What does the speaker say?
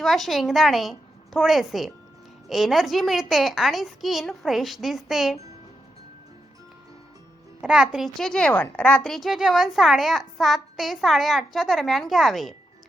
किंवा शेंगदाणे थोडेसे. एनर्जी मिळते आणि स्किन फ्रेश दिसते. रात्रीचे जेवण. रात्रीचे जेवण 7:30 ते 8:30च्या दरम्यान घ्यावे.